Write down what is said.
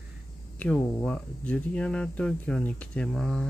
今日はジュリアナ東京に来てます。